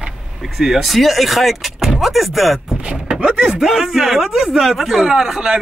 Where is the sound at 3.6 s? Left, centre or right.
Centre.